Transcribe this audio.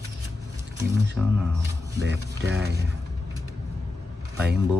Kiếm số nào đẹp trai. 74.